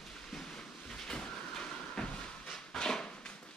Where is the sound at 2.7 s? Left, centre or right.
Centre.